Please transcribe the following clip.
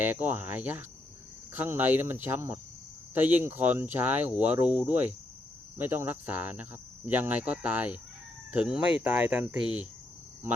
ก็หายยาก ข้างในนี่มันช้ำหมด ถ้ายิ่งคนใช้หัวรูด้วย ไม่ต้องรักษานะครับ ยังไงก็ตาย ถึงไม่ตายทันที